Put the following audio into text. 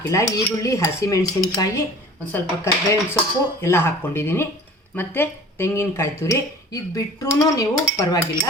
ಇಲ್ಲ, ಈರುಳ್ಳಿ, ಹಸಿಮೆಣಸಿನ್ಕಾಯಿ, ಒಂದು ಸ್ವಲ್ಪ ಕರಿಬೇವಿನ ಸೊಪ್ಪು ಎಲ್ಲ ಹಾಕ್ಕೊಂಡಿದ್ದೀನಿ. ಮತ್ತು ತೆಂಗಿನಕಾಯಿ ತುರಿ. ಇದು ಬಿಟ್ಟರೂ ನೀವು ಪರವಾಗಿಲ್ಲ.